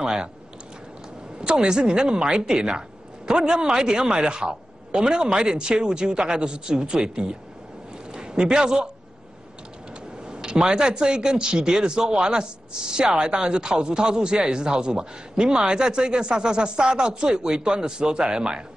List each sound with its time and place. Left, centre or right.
0.0 s speech: centre
1.4 s a man's voice: right
10.2 s speech: right